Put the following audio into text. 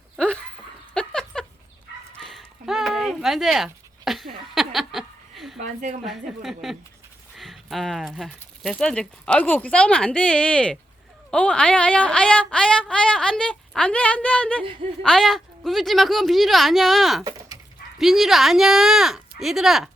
아, 만세야. 만세가 만세 부르고 있네. 아, 됐어 이제. 아이고, 싸우면 안 돼. 어, 아야, 아야, 아야, 아야, 아야, 안 돼, 안 돼, 안 돼, 안 돼. 아야, 굽지 마. 그건 비닐로 아니야. 비닐로 아니야. 얘들아.